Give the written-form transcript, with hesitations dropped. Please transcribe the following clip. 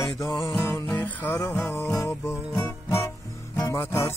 میدان خرابات. مترس.